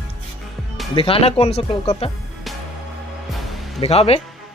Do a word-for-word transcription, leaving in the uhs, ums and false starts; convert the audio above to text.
दिखाना कौन सा कप है, दिखा बे।